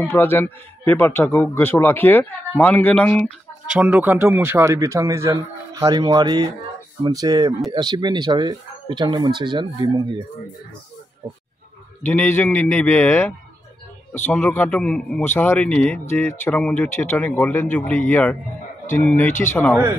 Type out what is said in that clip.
सुबुंफ्रा जेन बे बाथ्राखौ गोसोआव लाखियो। मानगोनां चन्द्रकान्त मुसाहारि बिथांनि जेन हारिमुवारि मोनसे एचिभमेन्ट हिसाबै बिथांनो मोनसे जेन बिमुं होयो। दिनै जोंनि नैबे चन्द्रकान्त मुसाहारिनि जे सोरां मन्जु थियेटारनि golden jubilee year दिनै नैथि सानाव।